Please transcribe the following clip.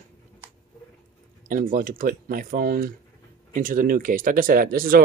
And I'm going to put my phone into the new case. Like I said, this is all.